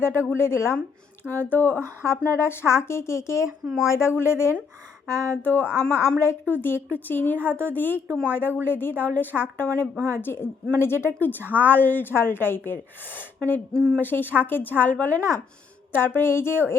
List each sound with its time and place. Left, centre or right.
0.0 s a woman's voice: left